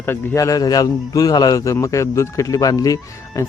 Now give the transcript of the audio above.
आता घरी आल्यावर घरी अजून दूध घालायचं होतं. मग काय दूध केटली बांधली आणि.